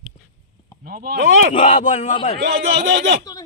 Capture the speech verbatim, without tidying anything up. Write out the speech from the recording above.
નો બોલ. નો બોલ, નો બોલ. દો દો દો દો.